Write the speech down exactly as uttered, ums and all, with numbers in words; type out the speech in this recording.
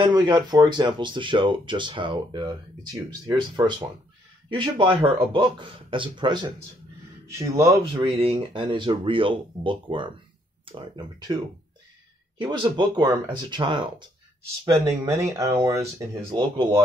And we got four examples to show just how uh, it's used. Here's the first one. You should buy her a book as a present. She loves reading and is a real bookworm. All right, number two. He was a bookworm as a child, spending many hours in his local library.